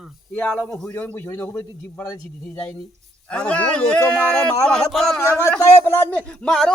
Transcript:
એ આલો હું હુર્યો ને બુજોડી નાખું, પછી જીભ વાળા સીધી થઈ જાય નહીં. અને હું લોચો મારા માથા પર અવાજ થાય પેલા આદમી મારો.